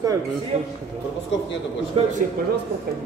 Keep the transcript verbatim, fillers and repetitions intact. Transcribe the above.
Всех. Пропусков нету больше. Пускают всех, пожалуйста, проходите.